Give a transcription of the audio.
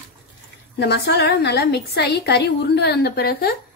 இந்த மசாலாவோட நல்லா மிக்ஸ் ஆகி கறி உருண்டு வந்த பிறகு.